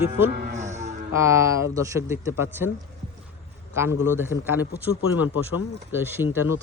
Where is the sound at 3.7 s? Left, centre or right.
Centre.